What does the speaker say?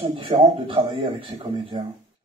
Différente de travailler avec ces comédiens.